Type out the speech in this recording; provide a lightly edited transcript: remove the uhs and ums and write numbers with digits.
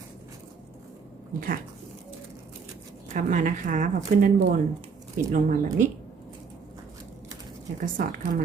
นี่ค่ะ พับมานะคะพับขึ้นด้านบนปิดลงมาแบบนี้ แล้วก็สอดเข้ามา